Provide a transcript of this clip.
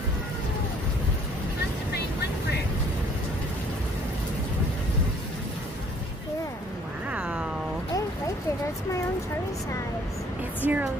Yeah. Wow. I like it. That's my own curry size. It's your own.